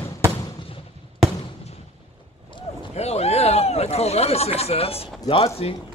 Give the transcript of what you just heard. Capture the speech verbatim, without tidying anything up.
Hell yeah, I call that a success. Yahtzee.